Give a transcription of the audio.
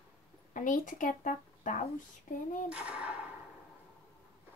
I need to get that bow spinning.